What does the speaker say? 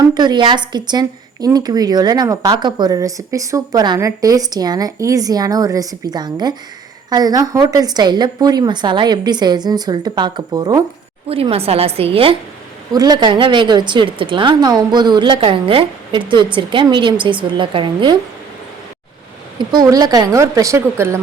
Welcome to Riyas kitchen. இன்றைக்கி வீடியோவில் நம்ம பார்க்க போகிற ரெசிபி சூப்பரான டேஸ்டியான ஈஸியான ஒரு ரெசிபி தாங்க. அதுதான் ஹோட்டல் ஸ்டைலில் பூரி மசாலா எப்படி செய்யுதுன்னு சொல்லிட்டு பார்க்க போகிறோம். பூரி மசாலா செய்ய உருளைக்கிழங்கை வேக வச்சு எடுத்துக்கலாம். நான் 9 உருளைக்கிழங்கு எடுத்து வச்சுருக்கேன், மீடியம் சைஸ் உருளைக்கிழங்கு. இப்போ உருளைக்கிழங்கு ஒரு ப்ரெஷர் குக்கரில்